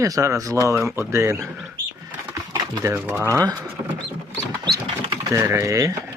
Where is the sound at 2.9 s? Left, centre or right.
Right.